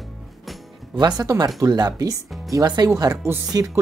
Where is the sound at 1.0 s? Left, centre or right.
Right.